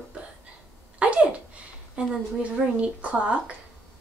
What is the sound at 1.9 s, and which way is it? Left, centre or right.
Speech, right.